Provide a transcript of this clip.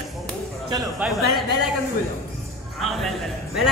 चलो bye bye. Bell icon भी बजाओ। हाँ, बेल।